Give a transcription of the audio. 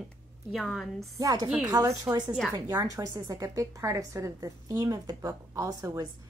Yarns. Yeah, different color choices, different yarn choices. Like a big part of sort of the theme of the book also was